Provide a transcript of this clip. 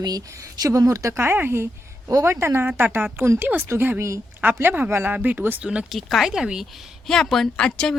शुभमुहूर्त काय आहे, ओवाळताना ताटात कोणती वस्तू घ्यावी, आपल्या भावाला भेटवस्तू नक्की काय द्यावी, हे आपण आजच्या.